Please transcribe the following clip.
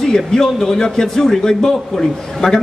È biondo con gli occhi azzurri, con i boccoli, ma.